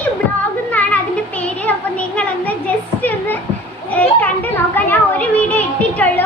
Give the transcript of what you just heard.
Blog എന്നാണ് അതിന്റെ പേര്. അപ്പൊ നിങ്ങളൊന്ന് ജസ്റ്റ് ഒന്ന് കണ്ടു നോക്കാം. ഞാൻ ഒരു വീഡിയോ ഇട്ടിട്ടുള്ളൂ.